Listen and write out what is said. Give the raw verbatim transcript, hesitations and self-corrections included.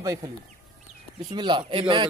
بھائی خلیل، بسم اللہ۔ ایہہ میں۔